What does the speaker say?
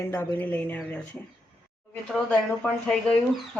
દાબેલી લઈને આવ્યા છે. મિત્રો, દહીણું પણ થઈ ગયું.